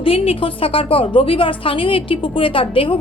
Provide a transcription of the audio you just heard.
দিন নিখোঁজ থাকার পর রবিবার স্থানীয় একটি পুকুরে তার দেহ।